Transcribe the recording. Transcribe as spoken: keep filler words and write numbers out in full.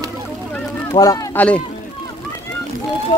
Voilà, allez.